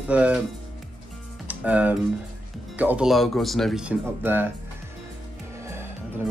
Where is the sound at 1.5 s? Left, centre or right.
Centre.